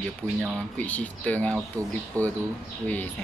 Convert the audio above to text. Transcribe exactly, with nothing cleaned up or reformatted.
Dia punya quick shifter dengan auto blipper tu, weh.